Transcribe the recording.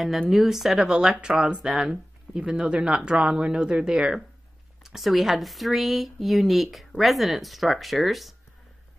And the new set of electrons then, even though they're not drawn, we know they're there. So we had three unique resonance structures.